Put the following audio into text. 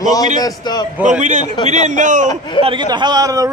But we didn't know how to get the hell out of the